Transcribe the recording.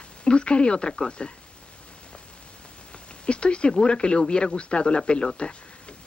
Buscaré otra cosa. Estoy segura que le hubiera gustado la pelota.